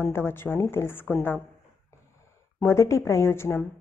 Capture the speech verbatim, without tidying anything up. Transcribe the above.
పొందవచ్చు అని తెలుసుకుందాం. మొదటి ప్రయోజనం.